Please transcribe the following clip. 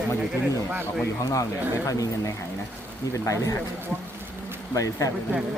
มาอยู่ที่นี่ออกมาอยู่ข้างนอกเนี่ยไม่ค่อยมีเงินในไหนะ นี่เป็นใบแรก ใบแรกเลยนะ